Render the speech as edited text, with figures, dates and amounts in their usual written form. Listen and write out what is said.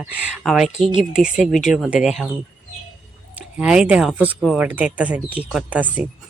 আমার কি গিফট দিচ্ছে ভিডিওর মধ্যে দেখাবো। এই দেখো পুষ্প বাবাটা দেখতেছে আমি কি করতেছি।